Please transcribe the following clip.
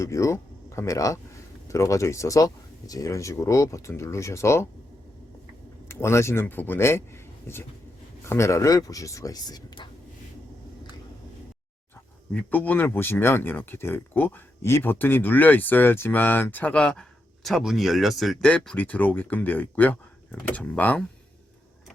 View 카메라 들어가져 있어서 이제 이런 식으로 버튼 누르셔서 원하시는 부분에 이제 카메라를 보실 수가 있습니다. 윗부분을 보시면 이렇게 되어 있고 이 버튼이 눌려 있어야지만 차 문이 열렸을 때 불이 들어오게끔 되어 있고요. 여기 전방.